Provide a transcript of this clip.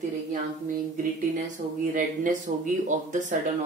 रहेगी आंख में, ग्रिटीनेस होगी, रेडनेस होगी of the sudden.